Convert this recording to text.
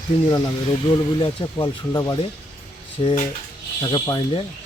তিনজনের নামে রবিউল বলে আছে, পলসুন্ডা বাড়ি, সে তাকে পাইলে।